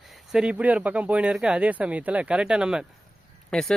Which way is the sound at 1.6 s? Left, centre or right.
Right.